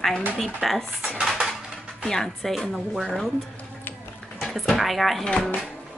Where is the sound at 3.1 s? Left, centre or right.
Centre.